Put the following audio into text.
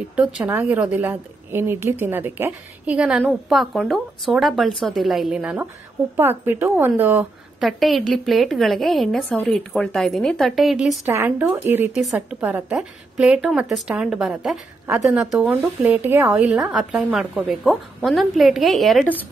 ಹಿಟ್ಟು ಚೆನ್ನಾಗಿರೋದಿಲ್ಲ ಏನು ಇಡ್ಲಿ ತಿನ್ನೋದಕ್ಕೆ. ಈಗ ನಾನು ಉಪ್ಪು ಹಾಕೊಂಡು, ಸೋಡಾ ಬಳಸೋದಿಲ್ಲ ಇಲ್ಲಿ ನಾನು, ಉಪ್ಪು ಹಾಕ್ಬಿಟ್ಟು ಒಂದು ತಟ್ಟೆ ಇಡ್ಲಿ ಪ್ಲೇಟ್ಗಳಿಗೆ ಎಣ್ಣೆ ಸವರಿ ಇಟ್ಕೊಳ್ತಾ ಇದ್ದೀನಿ. ತಟ್ಟೆ ಇಡ್ಲಿ ಸ್ಟ್ಯಾಂಡು ಈ ರೀತಿ ಸಟ್ಟು ಬರುತ್ತೆ, ಪ್ಲೇಟು ಮತ್ತೆ ಸ್ಟ್ಯಾಂಡ್ ಬರುತ್ತೆ. ಅದನ್ನ ತಗೊಂಡು ಪ್ಲೇಟ್ಗೆ ಆಯಿಲ್ನ ಅಪ್ಲೈ ಮಾಡ್ಕೋಬೇಕು. ಒಂದೊಂದು ಪ್ಲೇಟ್ಗೆ 2